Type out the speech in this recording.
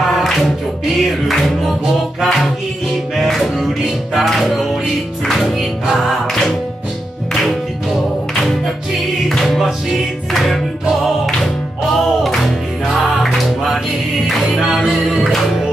居ビルの5階に巡りたどり着いた。人たちは自然と大きな輪になる。